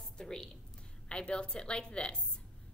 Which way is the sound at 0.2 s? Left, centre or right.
Centre.